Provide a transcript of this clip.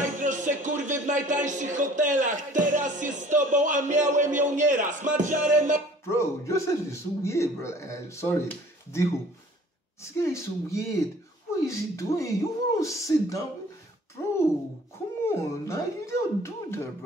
Najdroższe kurwy w najtańszych hotelach. Teraz jest z tobą, a miałem ją nieraz. Ma dziarę na Bro, Joseph is so weird, bro. Sorry, Dihu. This guy is so weird. What is he doing? You want to sit down? Bro, come on now. You don't do that, bro.